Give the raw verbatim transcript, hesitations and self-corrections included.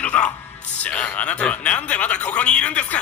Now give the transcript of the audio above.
のだ。じゃああなたはなんでまだここにいるんですか。